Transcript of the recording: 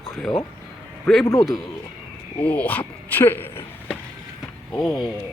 그래요? 브레이브 로드. 오, 합체. 오.